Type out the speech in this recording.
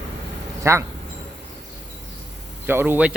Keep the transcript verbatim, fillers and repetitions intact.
ช่าง เจาะรูไว้